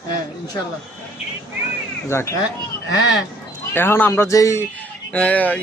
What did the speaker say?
হ্যাঁ, ইনশাল্লাহ। যাক। হ্যাঁ হ্যাঁ। এখন আমরা যেই